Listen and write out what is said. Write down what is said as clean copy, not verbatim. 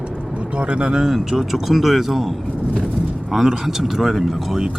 로또 아레나는 저쪽 콘도에서 안으로 한참 들어와야 됩니다. 거의.